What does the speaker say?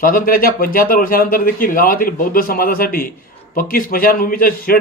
स्वातंत्र्याच्या 75 वर्षानंतर देखील गावातील बौद्ध समाजासाठी पक्की स्मशानभूमीचं शेड.